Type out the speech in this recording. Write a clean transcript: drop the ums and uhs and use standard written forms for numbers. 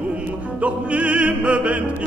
Doch nimmer wend.